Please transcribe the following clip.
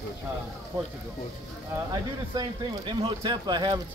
Portugal. I do the same thing with Imhotep. I have